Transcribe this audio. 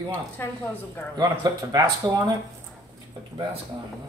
You want? 10 cloves of garlic. You want to put Tabasco on it? Put Tabasco on it.